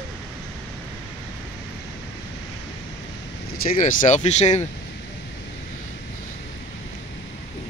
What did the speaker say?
You taking a selfie, Shane?